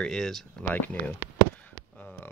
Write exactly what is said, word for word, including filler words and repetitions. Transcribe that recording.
Is like new. Um,